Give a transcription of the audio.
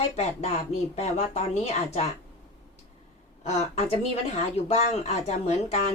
แปดดาบนี่แปลว่าตอนนี้อาจจะมีปัญหาอยู่บ้าง อาจจะเหมือนการ